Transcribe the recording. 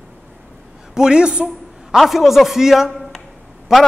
Por isso, a filosofia, para